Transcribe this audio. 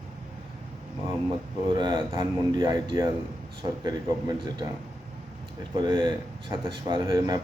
Mohammadpur Dhanmondi ideal সরকারি government যেটা। এরপরে 27 পার হয়ে।